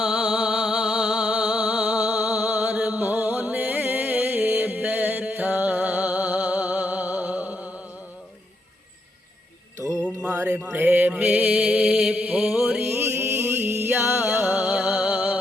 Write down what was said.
মনে ব্যথা, তোমার প্রেমে পড়িয়া।